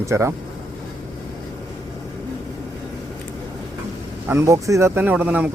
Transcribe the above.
തരാം. അൺബോക്സ് ചെയ്താൽ തന്നെ ഉടനെ നമുക്ക്.